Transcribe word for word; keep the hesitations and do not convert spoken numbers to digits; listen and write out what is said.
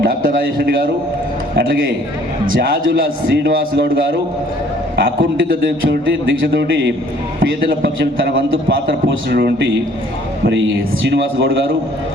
Doctor Rajesh Reddy గారు, అట్లాగే జాజుల శ్రీనివాస్ గౌడ్ గారు అకుంఠిత దీక్షతోటి దీక్షతోటి పేదల పక్షం తన వంతు పాత్ర పోసినటువంటి మరి శ్రీనివాస్ గౌడ్ గారు.